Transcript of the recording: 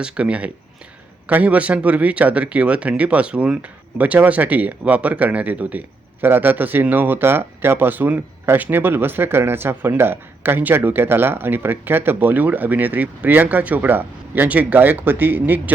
कमी आहे. काही वर्षांपूर्वी चादर केवळ थंडीपासून बचावासाठी वापर करण्यात येत होते, तर आता तसे न होता त्यापासून फॅशनेबल वस्त्र करण्याचा फंडा काहींच्या डोक्यात आला आणि प्रख्यात बॉलिवूड अभिनेत्री प्रियांका चोपडा यांचे गायक पती निक.